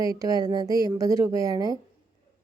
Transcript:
Rate വരുന്നത് 80 രൂപയാണ്.